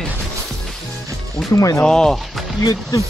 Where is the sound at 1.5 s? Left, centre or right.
Left.